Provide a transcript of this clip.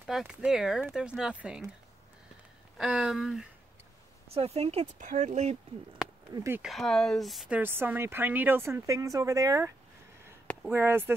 Back there, there's nothing. So I think it's partly because there's so many pine needles and things over there, whereas